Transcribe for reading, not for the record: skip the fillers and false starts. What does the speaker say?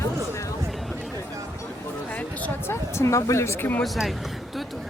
Знаєте, що це? Це Нобелівський музей. Тут.